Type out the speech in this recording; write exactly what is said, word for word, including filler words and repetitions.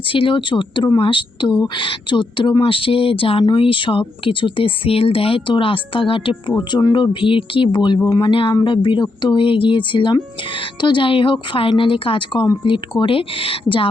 ছিল চৈত্র মাস, তো চৈত্র মাসে জানোই সব কিছুতে সেল দেয়, তো রাস্তাঘাটে প্রচণ্ড ভিড়, কি বলবো, মানে আমরা বিরক্ত হয়ে গিয়েছিলাম। তো যাই হোক, ফাইনালি কাজ কমপ্লিট করে যা।